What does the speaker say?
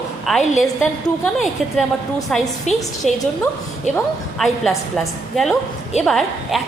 I less than 2 কেন? এক্ষেত্রে আমার two size fixed সেই জন্য, এবং I plus plus গেল। এবার এক।